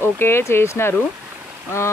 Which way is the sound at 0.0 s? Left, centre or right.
Left.